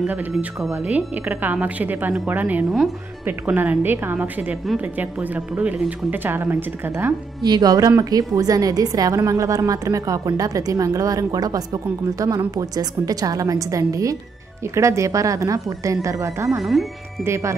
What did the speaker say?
వెలిగించుకోవాలి. ఇక్కడ కామాక్షి దీపాన్ని కూడా నేను పెట్టుకున్నానండి. కామాక్షి దీపం ప్రత్యేక పూజలప్పుడు వెలిగించుకుంటే చాలా మంచిది కదా. ఈ గౌరమ్మకి పూజ అనేది శ్రావణ మంగళవారం మాత్రమే కాకుండా ప్రతి మంగళవారం కూడా పసుపు కుంకుమలతో మనం పూజ చేసుకుంటే చాలా మంచిదండి. ఇక్కడ దీపారాధన పూర్తయిన తర్వాత మనం దీపాలు